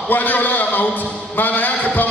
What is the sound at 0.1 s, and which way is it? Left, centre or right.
A man's voice, left.